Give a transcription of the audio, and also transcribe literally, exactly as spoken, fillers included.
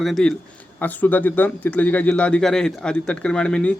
येईल, असं सुद्धा तिथं तिथले जे काही जिल्हाधिकारी आहेत आदित्य तटकरे मॅडम यांनी.